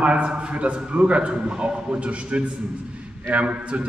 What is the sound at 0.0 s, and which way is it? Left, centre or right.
A man's voice, right.